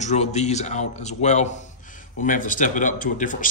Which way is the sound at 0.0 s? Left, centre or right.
Left.